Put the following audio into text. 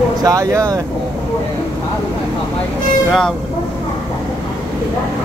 ช้าเยอะเลย ครับ